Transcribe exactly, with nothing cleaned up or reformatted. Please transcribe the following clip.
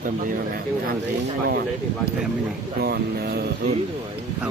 Tâm thì ăn thấy ngon, ngon hơn.